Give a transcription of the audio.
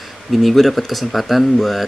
Bini gue dapat kesempatan buat